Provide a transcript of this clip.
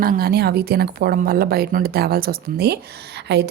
కానీ అవి తినకపోవడం వల్ల బయట నుండి తేవాల్సి వస్తుంది. అయితే.